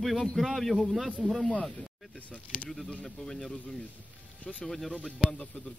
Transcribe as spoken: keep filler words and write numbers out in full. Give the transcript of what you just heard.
А вкрав його в нас у громади. І люди дуже повинні розуміти, що сьогодні робить банда Федорчука.